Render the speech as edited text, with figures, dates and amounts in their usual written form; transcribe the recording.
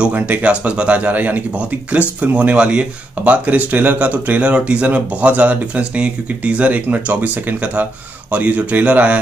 2 घंटे के आसपास बताया जा रहा है, यानी कि बहुत ही क्रिस्प फिल्म होने वाली है। अब बात करें इस ट्रेलर का, तो ट्रेलर और टीजर में बहुत ज्यादा डिफरेंस नहीं है, क्योंकि teaser 1 minute 24 second का था और ये जो ट्रेलर आया।